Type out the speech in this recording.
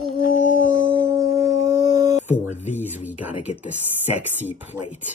For these, we gotta get the sexy plate.